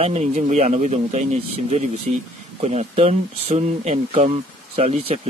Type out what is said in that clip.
ꯂꯥꯏꯅ ꯅꯤꯡꯁꯤꯡꯕ ꯌꯥꯅꯕꯒꯤꯗꯃꯛꯇ ꯑꯩꯅ ꯁꯦꯝꯖꯔꯤꯕꯁꯤ ꯑꯩꯈꯣꯏꯅ Turn Soon and Come, Charlie Chaplin.